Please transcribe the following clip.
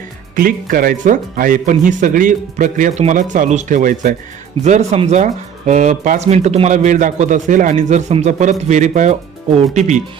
Click करायचं आहे. पण ही सगळी प्रक्रिया तुम्हाला चालूच ठेवायचं आहे. जर समजा 5 मिनटं तुम्हाला वेळ दाखवत असेल आणि जर समजा परत व्हेरीफाय OTP.